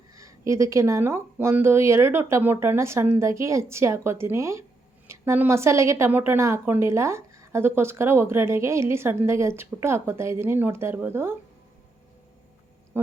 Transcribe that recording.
ಇದಕ್ಕೆ ನಾನು ಒಂದು 2 ಟೊಮೊಟೊನ ಸಣ್ಣದಾಗಿ ಹೆಚ್ಚಿ ಹಾಕೋತೀನಿ. ನಾನು ಮಸಾಲೆಗೆ ಟೊಮೊಟೊನ ಹಾಕ್ಕೊಂಡಿಲ್ಲ, ಅದಕ್ಕೋಸ್ಕರ ಒಗ್ಗರಣೆಗೆ ಇಲ್ಲಿ ಸಣ್ಣದಾಗಿ ಹಚ್ಬಿಟ್ಟು ಹಾಕೋತಾ ಇದ್ದೀನಿ. ನೋಡ್ತಾ ಇರ್ಬೋದು.